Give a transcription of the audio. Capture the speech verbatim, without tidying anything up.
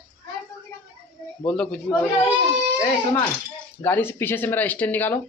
बोल दो कुछ भी बोल दो। ए सलमान, गाड़ी से पीछे से मेरा स्टैंड निकालो।